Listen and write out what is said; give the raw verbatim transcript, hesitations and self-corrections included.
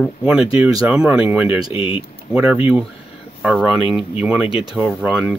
Want to do is, I'm running Windows eight. Whatever you are running, you want to get to a run.